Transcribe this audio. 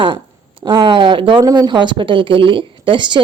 Government హాస్పిటల్కి వెళ్ళి test.